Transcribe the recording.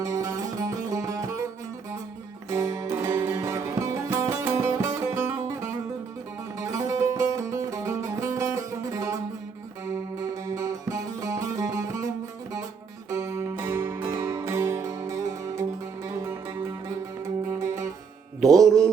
Doğru.